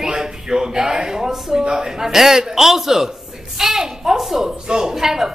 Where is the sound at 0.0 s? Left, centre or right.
Right.